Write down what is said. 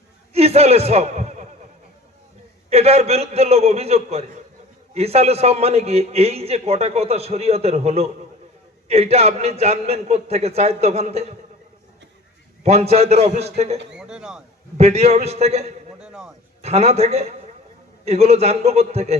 ইসালে সব, এটার বিরুদ্ধে লোক অভিযোগ করে। ইসালে সব মানে কি? এই যে কটা কথা শরীয়তের হলো, এইটা আপনি জানবেন কোত্থেকে? চায়ের দোকান থেকে, পঞ্চায়েতের অফিস থেকে, বিডিও অফিস থেকে, থানা থেকে, এগুলো জানবো থেকে?